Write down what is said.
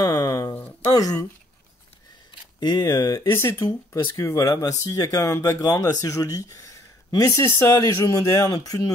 Un jeu. Et c'est tout, parce que voilà, bah si, il y a quand même un background assez joli. Mais c'est ça les jeux modernes, plus de